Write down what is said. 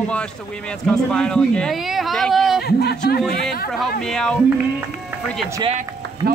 Much to Wee Man's Custom Vinyl again. Right here, Thank you to Julian for helping me out. Freaking Jack.